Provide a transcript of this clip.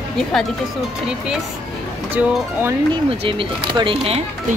ये खादी के suit 3 piece जो ओनली मुझे मिले पड़े हैं। तो।